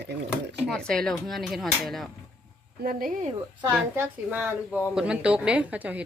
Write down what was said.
ฮอดใส่แล้วเฮือนนี่เห็นฮอดใส่แล้ว นั่นเด้สร้างจักสิมาหรือบ่ ฝนมันตกเด้เขาเจ้าเฮ็ด